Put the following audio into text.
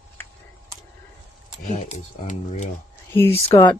That is unreal. He's got